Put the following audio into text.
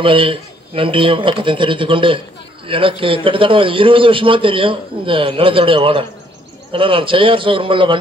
மாதிரி நன்றியும் வணக்கத்தையும் தெரிவித்துக் கொண்டு, எனக்கு கிட்டத்தட்ட ஒரு 20 வருஷமா தெரியும் இந்த நிலத்தினுடைய ஓனர். ஏன்னா நான் செய்யார் சுகர்மில்ல வண்டி.